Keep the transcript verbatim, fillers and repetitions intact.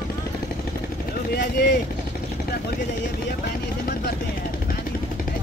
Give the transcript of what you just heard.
Hello भैया जी, खोल के जाइए भैया, पानी ऐसे मत भरते हैं यार, पानी।